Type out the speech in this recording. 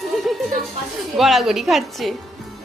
গড়াগড়ি খাচ্ছে।